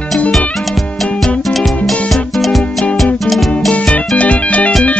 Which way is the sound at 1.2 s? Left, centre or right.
Centre.